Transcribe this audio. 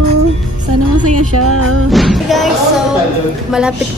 Sana masaya siya. Hey guys, so malapit.